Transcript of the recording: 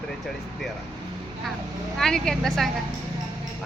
43 13. हां, आणखी एकदा सांगा.